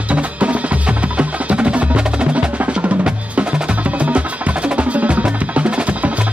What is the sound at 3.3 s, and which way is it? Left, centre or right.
Music, right.